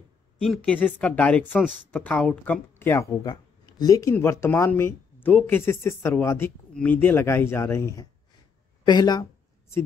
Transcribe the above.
इन cases का directions तथा outcome क्या होगा। लेकिन वर्तमान में दो केसेस से सर्वाधिक उम्मीदें लगाई जा रही हैं। पहला,